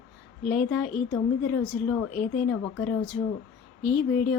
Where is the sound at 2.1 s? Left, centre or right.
Left.